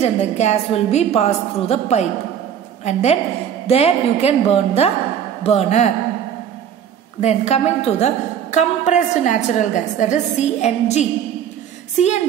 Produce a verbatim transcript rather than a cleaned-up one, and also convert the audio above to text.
And the gas will be passed through the pipe, and then there you can burn the burner. Then coming to the compressed natural gas, that is C N G. C N